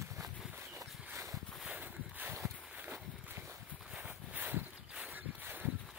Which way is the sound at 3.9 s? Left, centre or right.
Centre.